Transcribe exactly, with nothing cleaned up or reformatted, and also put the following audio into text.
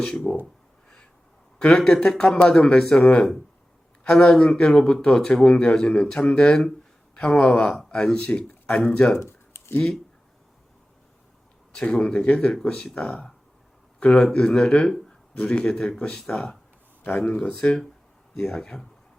것이고 그렇게 택함 받은 백성은 하나님께로부터 제공되어지는 참된 평화와 안식, 안전이 제공되게 될 것이다. 그런 은혜를 누리게 될 것이다 라는 것을 이야기합니다.